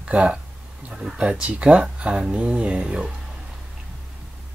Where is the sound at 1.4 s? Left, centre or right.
Right.